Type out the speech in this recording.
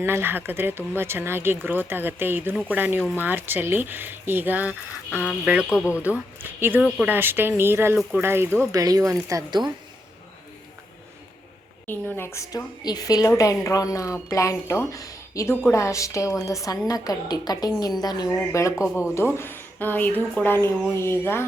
ಮಣ್ಣಲ್ಲಿ ಹಾಕಿದ್ರೆ ತುಂಬ ಚೆನ್ನಾಗಿ ಗ್ರೋತ್ ಆಗುತ್ತೆ. ಇದನ್ನು ಕೂಡ ನೀವು ಮಾರ್ಚಲ್ಲಿ ಈಗ ಬೆಳ್ಕೋಬಹುದು. ಇದು ಕೂಡ ಅಷ್ಟೇ, ನೀರಲ್ಲೂ ಕೂಡ ಇದು ಬೆಳೆಯುವಂಥದ್ದು. ಇನ್ನು ನೆಕ್ಸ್ಟು ಈ ಫಿಲೋಡೆಂಡ್ರಾನ್ ಪ್ಲ್ಯಾಂಟು, ಇದು ಕೂಡ ಅಷ್ಟೇ, ಒಂದು ಸಣ್ಣ ಕಟಿಂಗಿಂದ ನೀವು ಬೆಳ್ಕೋಬಹುದು. ಇದು ಕೂಡ ನೀವು ಈಗ.